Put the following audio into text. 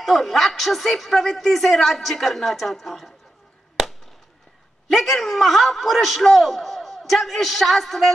तो राक्षसी प्रवृत्ति से राज्य करना चाहता है। लेकिन महापुरुष लोग जब इस शास्त्र।